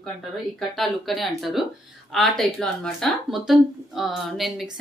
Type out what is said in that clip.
అంటారు, ఈ కట్టా లుక్ అని అంటారు, ఆ టైప్ లో అనమాట. మొత్తం నేను మీకు.